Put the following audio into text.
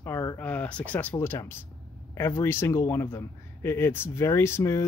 are successful attempts. Every single one of them. It's very smooth.